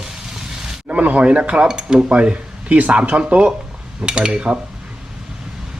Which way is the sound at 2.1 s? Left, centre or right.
Right.